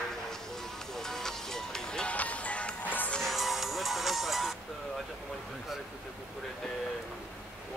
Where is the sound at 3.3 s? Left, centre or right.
Centre.